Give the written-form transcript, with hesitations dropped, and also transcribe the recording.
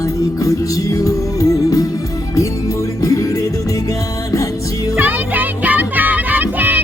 많이 컸지요. 인물은 그래도 내가 낫지요. 잘생겼다.